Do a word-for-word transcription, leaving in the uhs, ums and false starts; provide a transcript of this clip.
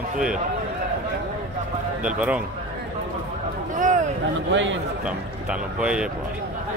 Tuya. Del varón. Están los bueyes. Están, están los bueyes, pues.